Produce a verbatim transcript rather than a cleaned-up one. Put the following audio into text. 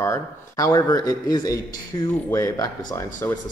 However, it is a two-way back design, so it's the